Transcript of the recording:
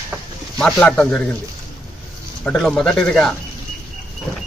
మాట్లాడటం జరిగింది. వాటిలో మొదటిదిగా